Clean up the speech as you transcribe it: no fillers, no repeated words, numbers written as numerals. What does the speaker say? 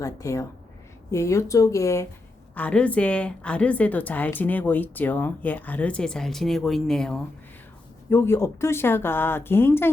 같아요. 예, 요쪽에 아르제도 잘 지내고 있죠. 예, 아르제 잘 지내고 있네요. 여기 옵투시아가 굉장히